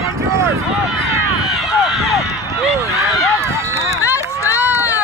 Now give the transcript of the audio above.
Nice.